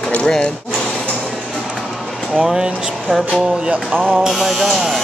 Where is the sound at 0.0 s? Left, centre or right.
Left.